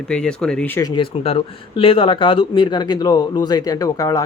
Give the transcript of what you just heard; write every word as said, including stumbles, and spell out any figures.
Pay చేసుకుని registration చేసుకుంటారు. లేదు, అలా కాదు, మీరు కనుక ఇందులో లూజ్ అయితే, అంటే ఒకవేళ.